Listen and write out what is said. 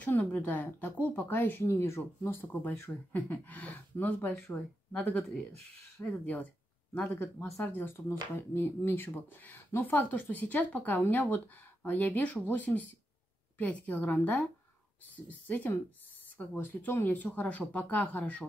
Что наблюдаю? Такого пока еще не вижу. Нос такой большой. Нос большой. Надо, говорит, это делать. Надо, говорит, массаж делать, чтобы нос меньше был. Но факт то, что сейчас пока у меня вот, я вешу 85 килограмм, да? С этим, как бы, с лицом у меня все хорошо. Пока хорошо.